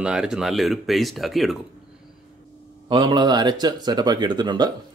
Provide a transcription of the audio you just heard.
അരച്ച് നല്ലൊരു പേസ്റ്റാക്കി എടുക്കും. അപ്പോൾ നമ്മളത് അരച്ച് സെറ്റപ്പാക്കി എടുത്തിട്ടുണ്ട്.